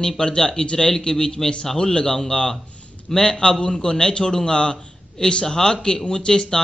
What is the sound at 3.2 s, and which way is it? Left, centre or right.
A man's voice, left.